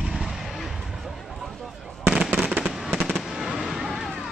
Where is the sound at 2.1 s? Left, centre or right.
Centre.